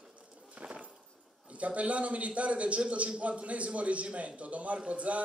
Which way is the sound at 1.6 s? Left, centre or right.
Right.